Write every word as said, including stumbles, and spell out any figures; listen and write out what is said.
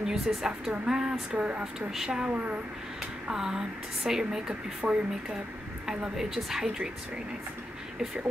Use this after a mask or after a shower, um, to set your makeup before your makeup. I love it. It just hydrates very nicely. If you're